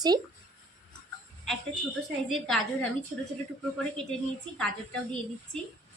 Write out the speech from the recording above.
একটা ছোট সাইজের গাজর আমি ছোট ছোট টুকরো করে কেটে নিয়েছি, গাজরটাও দিয়ে দিচ্ছি।